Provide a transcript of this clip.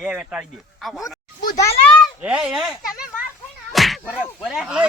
વેટાડી દે. બુધાલાલ. એ એ. તમે માર ખાઈને આવો. બરે બરે.